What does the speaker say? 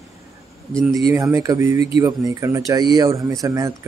ज़िंदगी में हमें कभी भी गिव अप नहीं करना चाहिए और हमेशा मेहनत।